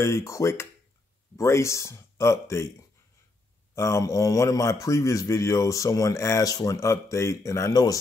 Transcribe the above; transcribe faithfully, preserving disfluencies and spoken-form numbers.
A quick brace update. Um, on one of my previous videos, someone asked for an update, and I know it's